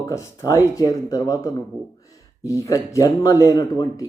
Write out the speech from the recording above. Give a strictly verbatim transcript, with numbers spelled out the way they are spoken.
ఒక స్థాయి చేరిన తర్వాత నువ్వు ఇక జన్మ లేనటువంటి.